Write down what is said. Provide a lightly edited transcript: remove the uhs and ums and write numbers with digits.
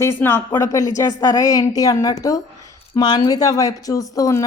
నాకు కూడా పెళ్లి చేస్తారా ఏంటి అన్నట్టు మాన్విత వైపు చూస్తూ ఉన్నాడు.